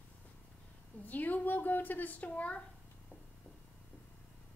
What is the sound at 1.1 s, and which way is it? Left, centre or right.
A woman's voice, left.